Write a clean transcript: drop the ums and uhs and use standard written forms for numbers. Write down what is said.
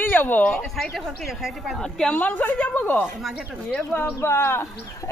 যাবো। কেমন করে যাবো গো? এ বাবা।